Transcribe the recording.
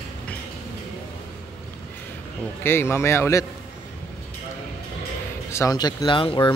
Okay, mamaya ulit. Sound check lang or